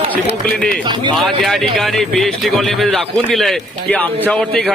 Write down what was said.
चिमुकलीने आज या ठिकाणी बीएसटी कॉलनीमध्ये दाखवून दिलंय की आमच्यावरती.